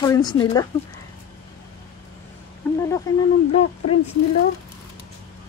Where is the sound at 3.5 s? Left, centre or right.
Centre.